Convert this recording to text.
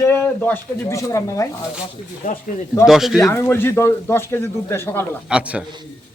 10 KG 200 গ্রাম না ভাই? 10 KG. 10 KG. আমি বলছি 10 কেজি দুধ দেয় সকালবেলা। আচ্ছা।